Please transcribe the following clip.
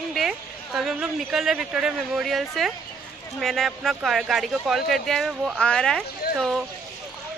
Day. तो अभी हम लोग निकल रहे हैं विक्टोरिया मेमोरियल से। मैंने अपना गाड़ी को कॉल कर दिया है, वो आ रहा है। तो।